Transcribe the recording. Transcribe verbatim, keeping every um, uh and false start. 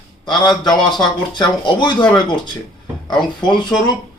তারা যাওয়া আসা করছে এবং অবৈধভাবে করছে এবং ফলস্বরূপ।